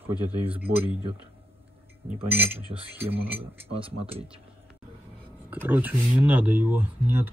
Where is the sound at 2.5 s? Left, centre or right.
Right.